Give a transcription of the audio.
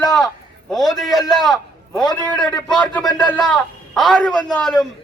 മോദിയല്ല, മോദിയുടെ ഡിപ്പാർട്ട്മെന്റ് അല്ല, ആര് വന്നാലും.